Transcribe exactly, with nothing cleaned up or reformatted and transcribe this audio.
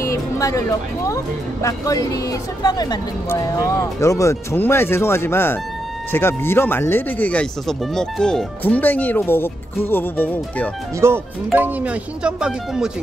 분말을 넣고 막걸리 술빵을 만든 거예요. 여러분, 정말 죄송하지만 제가 mealworm 알레르기가 있어서 못 먹고 굼벵이로 먹어 그거 먹어볼게요. 이거 굼벵이면 흰점박이 꽃무지.